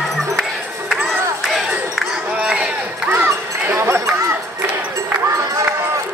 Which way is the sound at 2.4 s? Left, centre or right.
Centre.